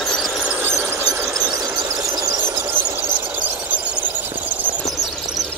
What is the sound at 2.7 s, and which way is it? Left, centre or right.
Squeal, right.